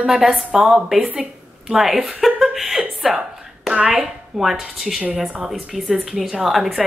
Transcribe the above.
My best fall basic life. So I want to show you guys all these pieces. Can you tell I'm excited?